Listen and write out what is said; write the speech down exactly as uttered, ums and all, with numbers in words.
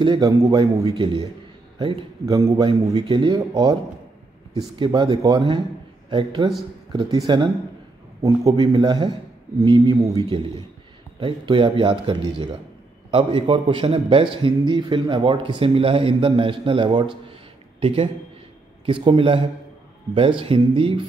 लिए? गंगूबाई मूवी के लिए, राइट, गंगूबाई मूवी के लिए। और इसके बाद एक और हैं एक्ट्रेस कृति सेनन, उनको भी मिला है मीमी मूवी के लिए, राइट। तो ये आप याद कर लीजिएगा। अब एक और क्वेश्चन है, best Hindi film award किसे मिला है in the national awards, ठीक है, किसको मिला है बेस्ट हिंदी?